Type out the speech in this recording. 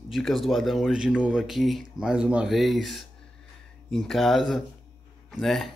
Dicas do Adão hoje de novo aqui, mais uma vez, em casa, né?